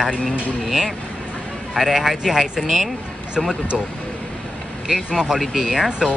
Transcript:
Hari Minggu ni eh. Hari Raya Haji, hari Senin, semua tutup. Okay, semua holiday ya. So.